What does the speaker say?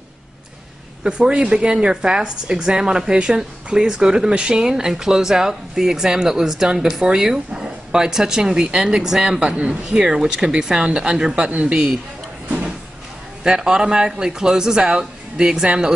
Before you begin your FAST exam on a patient, please go to the machine and close out the exam that was done before you by touching the End Exam button here, which can be found under button B. That automatically closes out the exam that was